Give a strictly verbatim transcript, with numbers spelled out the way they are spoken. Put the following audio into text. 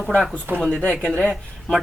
ಕೂಡ ಹಾಕಿಸ್ಕೊಂಡ್ ಬಂದಿದ್ದೆ, ಯಾಕೆಂದ್ರೆ.